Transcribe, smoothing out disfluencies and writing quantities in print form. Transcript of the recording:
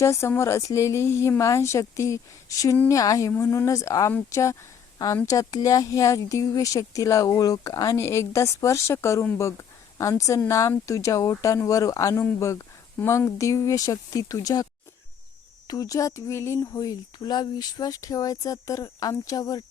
तुझ्यासमोर असलेली ही महान शक्ती शून्य आहे. म्हणूनच आमच्यातल्या ह्या दिव्य शक्तीला ओळख आणि एकदा स्पर्श करून बघ. आमचं नाम तुझ्या ओठांवर आणून बघ. मग दिव्य शक्ती तुझ्यात विलीन होईल. तुला विश्वास ठेवायचा तर आमच्यावर.